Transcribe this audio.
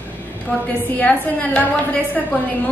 Porque si hacen el agua fresca con limón,